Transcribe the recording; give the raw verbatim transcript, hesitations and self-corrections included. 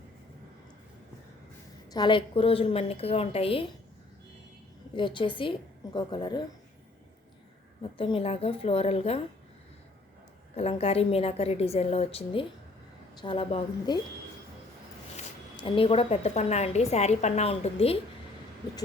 చాలా ఎక్కువ రోజులు మన్నికగా ఉంటాయి. ఇది వచ్చేసి ఇంకో కలరు. మొత్తం ఇలాగా ఫ్లోరల్గా కలంకారీ మీనాకరీ డిజైన్లో వచ్చింది. చాలా బాగుంది. అన్నీ కూడా పెద్ద పన్నా అండి, శారీ పన్నా ఉంటుంది.